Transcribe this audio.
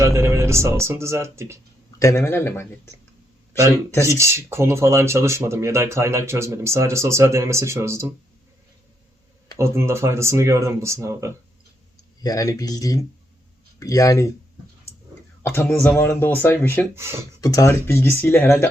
Denemeleri sağ olsun düzelttik. Denemelerle mi hallettin? Ben hiç konu falan çalışmadım ya da kaynak çözmedim. Sadece sosyal denemesi çözdüm. Onun da faydasını gördüm bu sınavda. Yani bildiğin yani atamın zamanında olsaymışın bu tarih bilgisiyle herhalde.